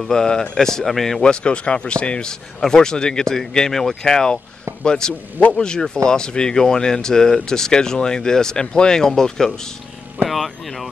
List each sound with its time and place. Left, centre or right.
0.0 s speech: centre
1.2 s speech: centre
10.2 s speech: centre